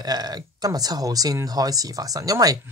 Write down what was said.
今日7號先開始發生，因為。